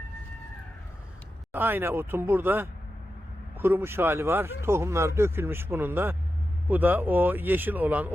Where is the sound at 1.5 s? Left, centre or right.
Centre.